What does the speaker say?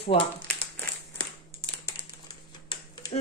Fois.